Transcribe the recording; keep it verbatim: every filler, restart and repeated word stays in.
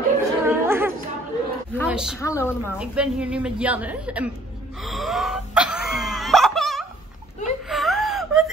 Jongens, hallo allemaal. Ik ben hier nu met Jannes en... Wat